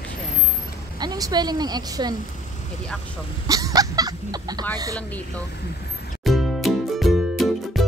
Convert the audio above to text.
Anong spelling ng action? Edi action. Maarte lang dito.